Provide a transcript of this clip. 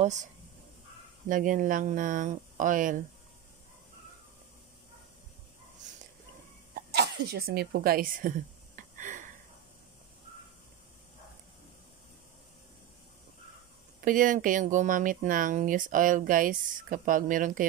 Lagyan lang ng oil. Excuse me po guys. Pwede rin kayong gumamit ng use oil guys kapag meron kayong